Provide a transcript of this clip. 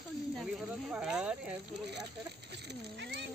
ᱩᱱᱤ ᱵᱚᱫᱚᱞ ᱛᱮ ᱦᱟᱹᱱᱤ ᱯᱩᱨᱟᱹ ᱜᱮ ᱟᱛᱮ᱾